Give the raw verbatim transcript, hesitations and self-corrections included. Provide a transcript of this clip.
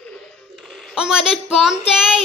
Oh my, dit Bomb Day.